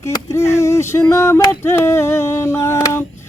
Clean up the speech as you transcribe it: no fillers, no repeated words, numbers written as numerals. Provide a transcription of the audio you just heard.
কি তৃষ্ণা মেটে না।